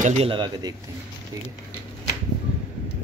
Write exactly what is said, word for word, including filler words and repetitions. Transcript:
चलिए लगा के देखते हैं, ठीक है।